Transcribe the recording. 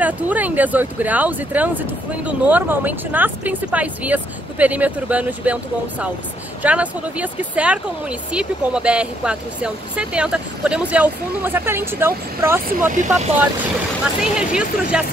Temperatura em 18 graus e trânsito fluindo normalmente nas principais vias do perímetro urbano de Bento Gonçalves. Já nas rodovias que cercam o município, como a BR-470, podemos ver ao fundo uma certa lentidão próximo a Pipa Pórtico, mas sem registro de